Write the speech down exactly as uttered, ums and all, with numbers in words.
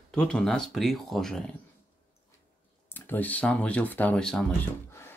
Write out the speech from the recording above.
Тут у нас прихожая. То есть санузел, второй санузел.